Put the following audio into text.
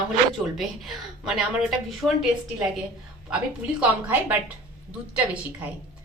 হলেও চলবে, মানে আমার ওটা ভীষণ টেস্টি লাগে। আমি পুলি কম খাই, বাট দুধটা বেশি খাই।